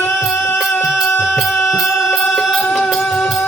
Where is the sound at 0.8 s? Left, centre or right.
Centre.